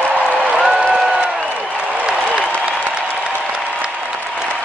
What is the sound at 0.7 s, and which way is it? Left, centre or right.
Applause, right.